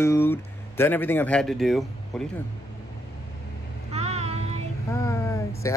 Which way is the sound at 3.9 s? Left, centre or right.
Centre.